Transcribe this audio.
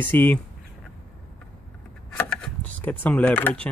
Easy. Just get some leverage.